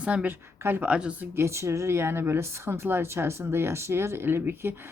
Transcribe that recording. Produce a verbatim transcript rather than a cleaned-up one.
Bir kalp acısı geçirir, yəni belə sıxıntılar içərisində yaşayır. Elə bil ki,